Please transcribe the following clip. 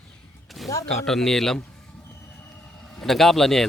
কাটার নিয়ে এলাম, একটা গাবলা নিয়ে।